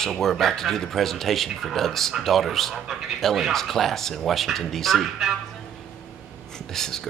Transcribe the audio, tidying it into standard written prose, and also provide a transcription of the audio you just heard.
So we're about to do the presentation for Doug's daughter's, Ellen's class in Washington, D.C. This is great.